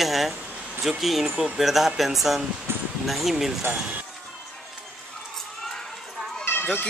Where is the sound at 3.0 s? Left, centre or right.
Centre.